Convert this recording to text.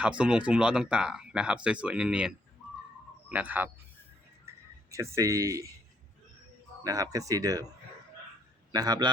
ครับซุ้มลงซุ้มล้อต่างๆนะครับ สวยๆเนียนๆนะครับ เคสซี นะครับเคสซีเดิม นะครับแล้ว